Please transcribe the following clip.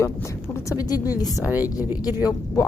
Burada tabii dil bilgisi araya giriyor. Bu.